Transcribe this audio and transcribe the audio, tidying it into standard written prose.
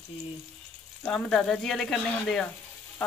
جی۔ کم دادا جی والے کرنے ہوندے آ۔